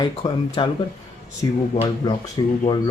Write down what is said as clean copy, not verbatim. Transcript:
એમ ચાલુ કર. Shivu boy blog, Shivu boy.